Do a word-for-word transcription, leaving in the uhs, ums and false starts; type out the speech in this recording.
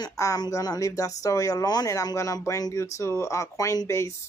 I'm gonna leave that story alone and I'm gonna bring you to uh, Coinbase.